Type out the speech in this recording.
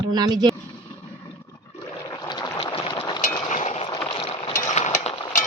কারণ আমি যে।